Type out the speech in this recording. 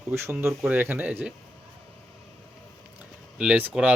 খুবই সুন্দর করে এখানে এই যে লেস করা।